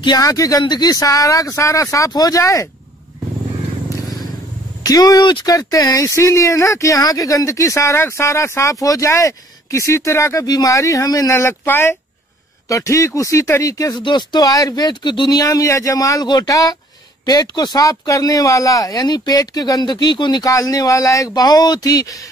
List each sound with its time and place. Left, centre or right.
0.2 s speech: left
0.6 s speech: left
2.4 s speech: left
4.8 s speech: left
5.2 s speech: left
5.5 s speech: left
10.4 s speech: left
11.3 s speech: left
12.6 s speech: left
13.9 s speech: left
14.5 s speech: left
20.4 s speech: left